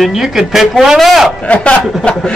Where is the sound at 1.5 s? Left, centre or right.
Left.